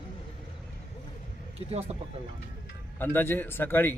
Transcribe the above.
किती वाजता पकडला? अंदाजे सकाळी.